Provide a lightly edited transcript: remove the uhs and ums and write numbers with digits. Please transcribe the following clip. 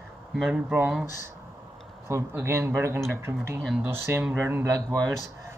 Metal prongs for again better conductivity, and those same red and black wires.